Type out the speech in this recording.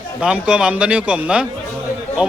দাম কম, আমদানিও কম না?